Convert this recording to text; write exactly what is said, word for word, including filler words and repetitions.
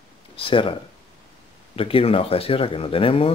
Serrar. Requiere una hoja de sierra que no tenemos.